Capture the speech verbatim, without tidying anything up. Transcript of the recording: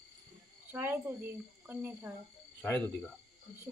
शाळेत होती, कन्या शाळेत. शाळेत होती का?